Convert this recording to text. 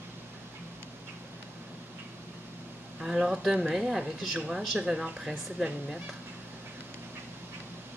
Alors demain, avec joie, je vais m'empresser d'aller mettre.